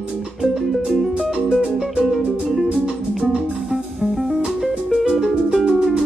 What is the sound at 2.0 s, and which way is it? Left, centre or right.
Music, centre.